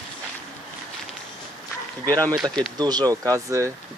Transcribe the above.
Wybieramy takie duże okazy.